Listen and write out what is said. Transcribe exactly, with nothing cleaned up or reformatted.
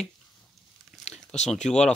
De toute façon, tu vois la.